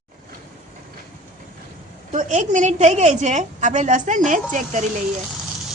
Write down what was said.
તો 1 મિનિટ થઈ ગઈ છે, આપણે લસણને ચેક કરી લઈએ.